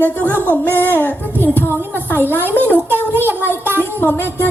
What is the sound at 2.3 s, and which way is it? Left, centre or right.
Speech, left.